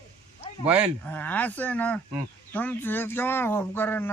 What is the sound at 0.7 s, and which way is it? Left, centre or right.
Speech, centre.